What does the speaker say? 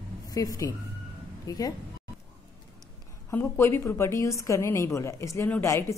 15। ठीक है, हमको कोई भी प्रॉपर्टी यूज करने नहीं बोला, इसलिए हम लोग डायरेक्ट।